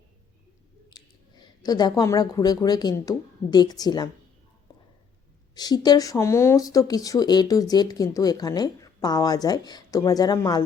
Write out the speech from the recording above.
তো দেখো আমরা ঘুরে ঘুরে কিন্তু দেখছিলাম, শীতের সমস্ত কিছু A to Z কিন্তু এখানে পাওয়া যায়। তোমরা যারা মালদা।